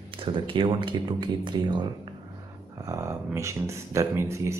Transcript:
So the K1, K2, K3 all machines, that means.